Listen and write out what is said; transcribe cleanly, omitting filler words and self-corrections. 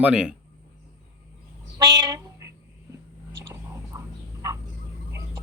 บ่นี่ แม่น